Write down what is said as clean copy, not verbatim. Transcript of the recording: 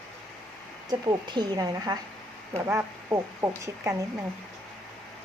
จะปลูกทีหน่อยนะคะ แบบว่าปลูกชิดกันนิดนึง